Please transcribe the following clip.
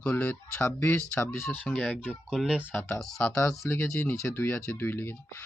করলে 26, 26-এর সঙ্গে 1 যোগ করলে 27, 27 লিখেছি, নিচে 2 আছে 2 লিখেছি।